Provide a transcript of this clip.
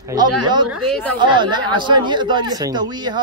أبيض. لا، عشان يقدر يحتويها.